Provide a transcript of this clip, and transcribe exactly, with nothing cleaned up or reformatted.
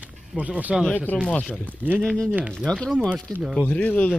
Бо Оксана Як щас ромашки. Ні, ні, ні, ні, як ромашки, да. Погріли.